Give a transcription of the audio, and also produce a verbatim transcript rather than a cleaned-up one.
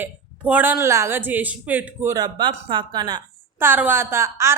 పొడంలాగా చేసి పెట్టుకోరబ్బా పక్కన. తర్వాత.